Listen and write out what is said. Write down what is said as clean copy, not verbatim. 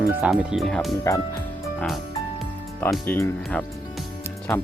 มี3วิธีนะครับ มีการ ตอนกิ่งนะครับ ชำ